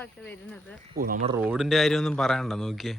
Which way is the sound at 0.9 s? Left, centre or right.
Right.